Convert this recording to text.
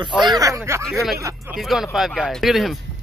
Oh, he's going to Five Guys. Look at him.